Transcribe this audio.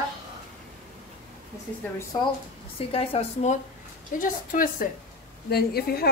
This is the result. See guys how smooth? You just twist it. Then if you have